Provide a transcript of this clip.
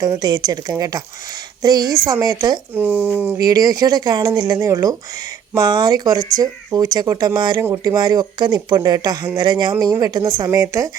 തേച്ചെടുക്കും കേട്ടോ. അന്നേരം ഈ സമയത്ത് വീഡിയോയ്ക്കൂടെ കാണുന്നില്ലെന്നേ ഉള്ളൂ, മാറി കുറച്ച് പൂച്ചക്കുട്ടന്മാരും കുട്ടിമാരും ഒക്കെ നിൽപ്പുണ്ട് കേട്ടോ. അന്നേരം ഞാൻ മീൻ വെട്ടുന്ന സമയത്ത്.